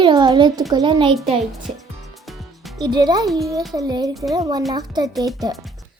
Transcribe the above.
வரத்துக்குள்ளே night ஆயிடுச்சு. இதுதான் USL இருக்கிற one of the theatre.